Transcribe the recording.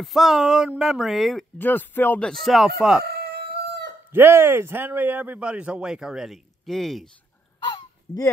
Phone memory just filled itself up. Jeez, Henry, everybody's awake already. Jeez. Yeah.